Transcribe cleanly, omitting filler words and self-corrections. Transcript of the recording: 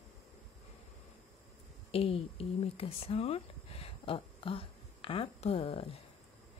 A make a sound. A, apple.